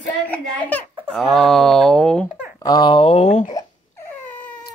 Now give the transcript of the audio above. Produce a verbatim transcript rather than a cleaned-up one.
Oh. Oh.